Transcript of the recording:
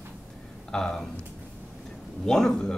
One of the